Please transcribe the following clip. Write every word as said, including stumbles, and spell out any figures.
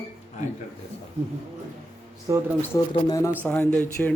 స్తోత్రం, స్తోత్రం నాయన, సహాయం దయచేయండి.